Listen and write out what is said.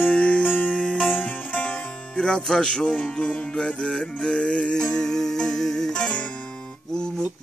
Bir ataş oldum bedende. Kul mutlu.